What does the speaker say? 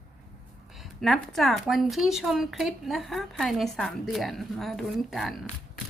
นับจากวันที่ชมคลิปนะคะ ภายใน 3 เดือนมารุ้นกัน